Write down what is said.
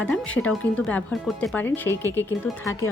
বাদাম, সেটাও কিন্তু ব্যবহার করতে পারেন, সেই কেকে কিন্তু থাকে।